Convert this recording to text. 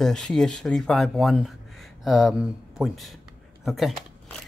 The CS351 points. Okay.